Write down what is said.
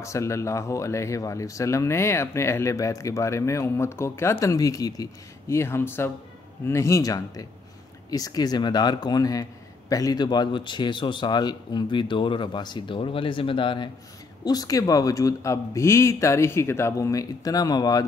सल्लल्लाहु अलैहि वसल्लम ने अपने अहले बैत के बारे में उम्मत को क्या तनबीह की थी, ये हम सब नहीं जानते। इसके ज़िम्मेदार कौन हैं? पहली तो बात वो 600 साल उमवी दौर और अब्बासी दौर वाले ज़िम्मेदार हैं। उसके बावजूद अब भी तारीख़ी किताबों में इतना मवाद।